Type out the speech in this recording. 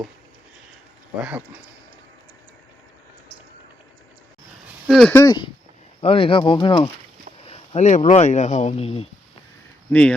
ไปครับ เฮ้ย เอานี่ครับผมพี่น้อง เอาเรียบร้อยแล้วครับผม นี่ นี่